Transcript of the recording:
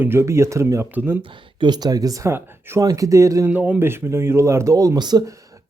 Oyuncuya bir yatırım yaptığının göstergesi. Ha, şu anki değerinin 15 milyon eurolarda olması.